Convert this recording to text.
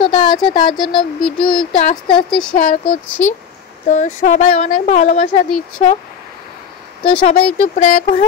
আছে, তার জন্য ভিডিও একটু আস্তে আস্তে শেয়ার করছি। তো সবাই অনেক ভালোবাসা দিচ্ছ, তো সবাই একটু প্রে করো।